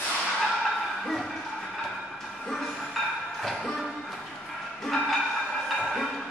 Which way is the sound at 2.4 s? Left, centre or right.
Centre.